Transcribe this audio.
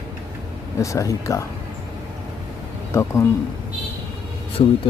এসাহিকা। তখন সুবিত।